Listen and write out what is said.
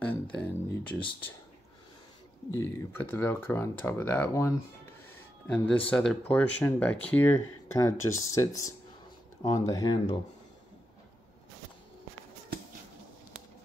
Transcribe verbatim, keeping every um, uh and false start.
And then you just you put the Velcro on top of that one, and this other portion back here kind of just sits on the handle.